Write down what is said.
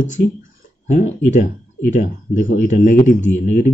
হ্যাঁ, এটা এটা দেখো, এটা নেগেটিভ দিয়ে।